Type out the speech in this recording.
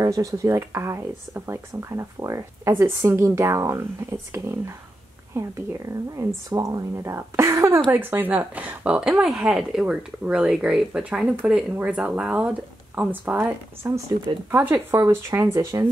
Are supposed to be like eyes of like some kind of forest. As it's sinking down, it's getting happier and swallowing it up. I don't know if I explained that well. In my head, it worked really great, but trying to put it in words out loud on the spot sounds stupid. Project 4 was transitions.